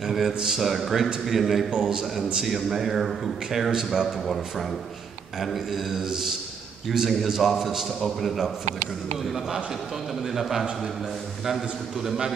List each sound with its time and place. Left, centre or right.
0.0 s a sound: centre
0.3 s a man's voice: centre
0.6 s speech: centre
1.7 s a man's voice: centre
2.4 s speech: centre
3.7 s a man's voice: centre
5.4 s a man's voice: centre
10.2 s a man's voice: centre